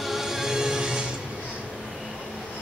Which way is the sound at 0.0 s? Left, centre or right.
Centre.